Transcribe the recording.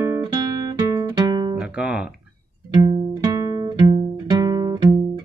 แล้วก็